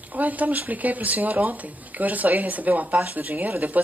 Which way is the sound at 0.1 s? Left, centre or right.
Right.